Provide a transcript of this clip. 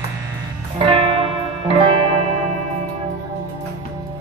(no speech)